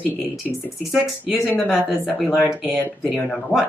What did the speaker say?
ESP8266 using the methods that we learned in video number 1.